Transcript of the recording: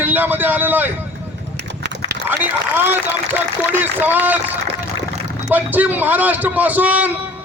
जिल्ह्यामध्ये आलेला आहे आणि आज आमचा कोळी समाज पश्चिम महाराष्ट्र पासून.